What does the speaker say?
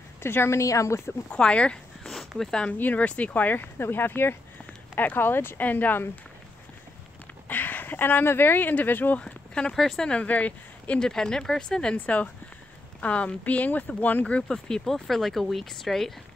To Germany with choir, with university choir that we have here at college, and I'm a very individual kind of person. I'm a very independent person, and so being with one group of people for like a week straight.